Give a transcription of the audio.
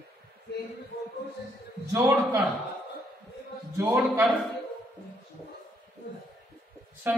जोड़कर।